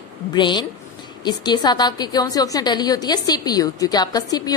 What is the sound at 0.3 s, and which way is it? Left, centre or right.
A woman's voice, centre.